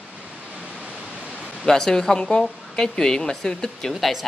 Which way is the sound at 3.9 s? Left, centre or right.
Centre.